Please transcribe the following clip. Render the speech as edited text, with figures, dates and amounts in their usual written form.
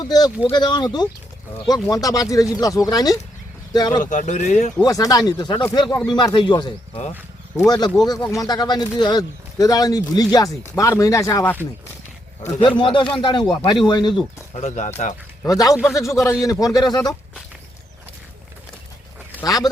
તે ગોગે જવાનું હતું. કોક મોનતા બાચી રહી છે પેલા છોકરાની, તે આપણે સડો રે. ઉવે સડાની, તો સડો ફેર કોક બીમાર થઈ ગયો છે. ઉવે, એટલે ગોગે કોક મોનતા કરવાની હતી, હવે તે દાડાની ભૂલી ગયા છે. 12 મહિના છે આ વાતને. ફેર મોદો છે ને તાણે હું આભારી હોય ને તું. હડો જાતા. હવે જવું જ પડશે કે શું કરે? એને ફોન કર્યો છે તો આ બધા.